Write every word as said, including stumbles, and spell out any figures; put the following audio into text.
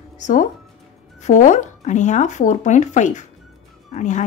So four आणि ह्या four point five आणि हा.